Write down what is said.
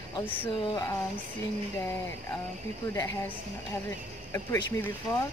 Also, seeing that people that haven't approached me before.